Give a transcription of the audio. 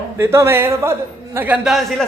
Dito may ano pa, nagandaan sila.